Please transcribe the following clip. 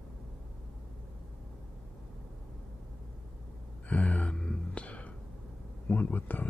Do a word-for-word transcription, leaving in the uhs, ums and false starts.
And what would those